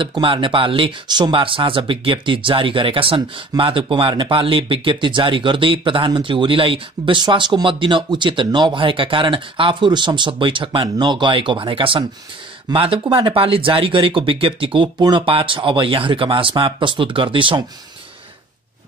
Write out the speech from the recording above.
कुमार नेपालले सोमबार साँझ विज्ञप्ति जारी गरेका छन्। माधव कुमार नेपालले विज्ञप्ति जारी गर्दै प्रधानमन्त्री ओलीलाई विश्वासको मत दिन उचित नभएका कारण आफूहरू संसद बैठकमा नगएको भनेका छन्। माधव कुमार नेपालले जारी गरेको विज्ञप्तिको पूर्ण पाठ अब यहाँहरूका माझमा प्रस्तुत गर्दैछौं।